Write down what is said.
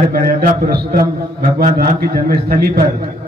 मर्यादा पुरुषोत्तम भगवान राम की जन्मस्थली पर।